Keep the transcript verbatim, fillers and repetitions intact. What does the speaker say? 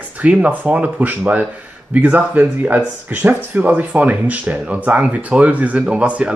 Extrem nach vorne pushen, weil, wie gesagt, wenn Sie als Geschäftsführer sich vorne hinstellen und sagen, wie toll Sie sind und was Sie